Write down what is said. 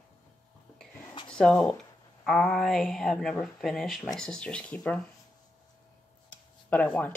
So I have never finished My Sister's Keeper, but I want